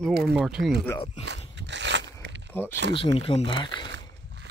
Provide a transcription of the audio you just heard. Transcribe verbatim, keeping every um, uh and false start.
Know where Martina's at. Thought she was gonna come back.